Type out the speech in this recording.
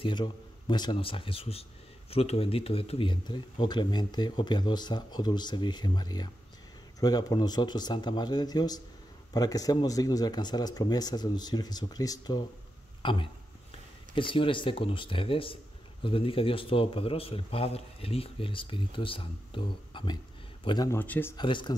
Cielo, muéstranos a Jesús, fruto bendito de tu vientre, oh clemente, oh piadosa, oh dulce Virgen María. Ruega por nosotros, Santa Madre de Dios, para que seamos dignos de alcanzar las promesas de nuestro Señor Jesucristo. Amén. El Señor esté con ustedes. Los bendiga Dios Todopoderoso, el Padre, el Hijo y el Espíritu Santo. Amén. Buenas noches, a descansar.